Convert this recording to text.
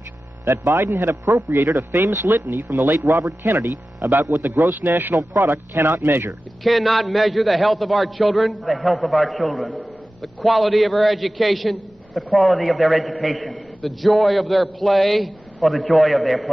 That Biden had appropriated a famous litany from the late Robert Kennedy about what the gross national product cannot measure. It cannot measure the health of our children. The health of our children. The quality of their education. The quality of their education. The joy of their play. Or the joy of their play.